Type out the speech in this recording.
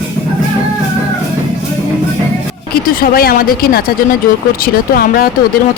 কিন্তু সবাই আমাদেরকে নাচার জন্য জোর করছিল, তো আমরা তো ওদের মতো।